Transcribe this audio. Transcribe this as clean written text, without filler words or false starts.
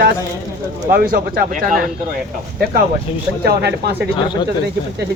2250, 50 ને 51, 55, 60, 65, 70, 75, 80, 85.